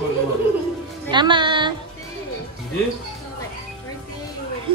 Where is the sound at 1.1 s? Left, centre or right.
Centre.